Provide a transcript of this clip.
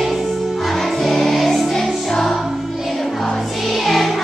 On a distant shore, live in poverty and